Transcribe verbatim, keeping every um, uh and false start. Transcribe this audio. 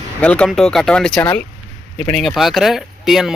Welcome to Kattavandi channel. இப்போ நீங்கள் பார்க்குற டிஎன்.